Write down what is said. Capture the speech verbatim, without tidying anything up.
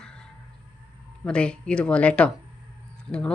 അതെ, ഇതുപോലെ കേട്ടോ. നിങ്ങൾ.